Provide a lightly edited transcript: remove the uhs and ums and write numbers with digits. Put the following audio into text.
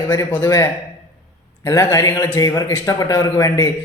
ഇവർ പൊതുവെ എല്ലാ കാര്യങ്ങളും ചെയ്യും. ഇവർക്ക് ഇഷ്ടപ്പെട്ടവർക്ക് വേണ്ടി.